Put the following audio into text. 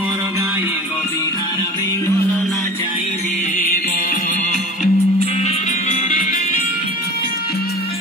मोर गाये गो बिहार बेंगल ना जाई देव।